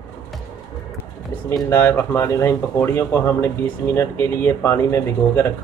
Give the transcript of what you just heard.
बिस्मिल्लाहिर्रहमानिर्रहीम। पकौड़ियों को हमने 20 मिनट के लिए पानी में भिगो के रखा।